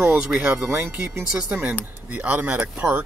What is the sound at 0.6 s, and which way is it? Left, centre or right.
Speech, right.